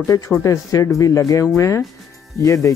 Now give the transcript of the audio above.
छोटे छोटे शेड भी लगे हुए हैं। ये देखिए।